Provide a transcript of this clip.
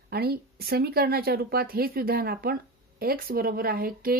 आणि समीकरणाच्या रूपात हेच विधान आपण x बरोबर आहे के.